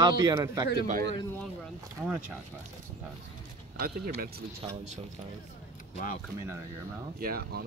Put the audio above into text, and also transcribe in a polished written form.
I'll be unaffected by it. In the long run. I want to challenge myself sometimes. I think you're mentally challenged sometimes. Wow, coming out of your mouth? Yeah, honestly.